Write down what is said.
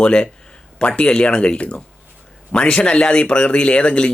പോലെ പട്ടി കല്യാണം കഴിക്കുന്നു. മനുഷ്യനല്ലാതെ ഈ പ്രകൃതിയിൽ ഏതെങ്കിലും